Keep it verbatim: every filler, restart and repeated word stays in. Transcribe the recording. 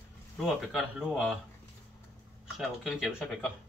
Lúa phải có lúa sao cái kiểu sao phải có.